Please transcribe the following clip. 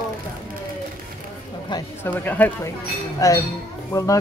Okay, so we're going to hopefully we'll know.